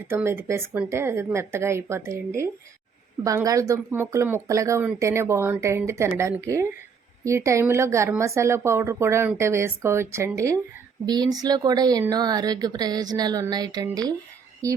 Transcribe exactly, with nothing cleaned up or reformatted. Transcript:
మెదిపేసుకుంటే అది మెత్తగా అయిపోతాయండి. బంగాళదుంప ముక్కలు ముక్కలుగా ఉంటేనే బాగుంటాయండి తినడానికి. ఈ టైంలో గరం మసాలా పౌడర్ కూడా ఉంటే వేసుకోవచ్చండి. బీన్స్లో కూడా ఎన్నో ఆరోగ్య ప్రయోజనాలు ఉన్నాయటండి. ఈ.